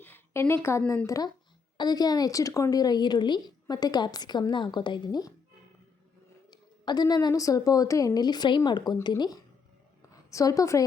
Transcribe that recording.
ಎಣ್ಣೆ ಕಾದ ನಂತರ ಅದಕ್ಕೆ ನಾನು ಹೆಚ್ಚಿಟ್ಕೊಂಡಿರೋ ಈರುಳ್ಳಿ ಮತ್ತು ಕ್ಯಾಪ್ಸಿಕಮ್ನ ಹಾಕೋತಾ ಇದ್ದೀನಿ. ಅದನ್ನು ನಾನು ಸ್ವಲ್ಪ ಹೊತ್ತು ಎಣ್ಣೆಲಿ ಫ್ರೈ ಮಾಡ್ಕೊತೀನಿ. ಸ್ವಲ್ಪ ಫ್ರೈ.